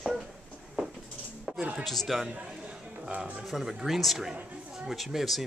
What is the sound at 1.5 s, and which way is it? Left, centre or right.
Chopping, centre.